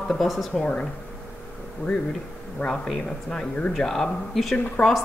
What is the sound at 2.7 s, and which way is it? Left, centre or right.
Speech, centre.